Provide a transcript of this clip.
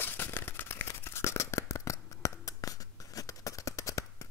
(no speech)